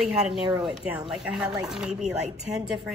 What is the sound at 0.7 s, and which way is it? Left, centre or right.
Speech, centre.